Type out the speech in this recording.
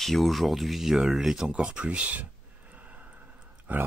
Qui aujourd'hui l'est encore plus. Alors.